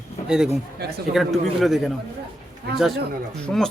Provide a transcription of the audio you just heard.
এই দেখুন, এখানে টুপিগুলো দেখে নাও, জাস্ট সমস্ত।